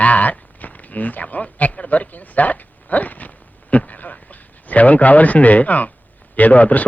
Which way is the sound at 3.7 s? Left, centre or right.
Left.